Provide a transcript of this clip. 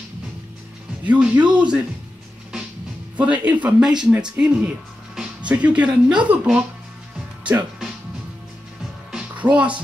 You use it for the information that's in here. So you get another book to cross.